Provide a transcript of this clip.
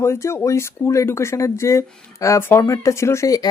হয়েছে ওই স্কুল এডুকেশনের যে ফরম্যাটটা ছিল সেই।